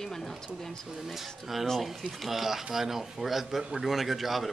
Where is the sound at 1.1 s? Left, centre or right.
Centre.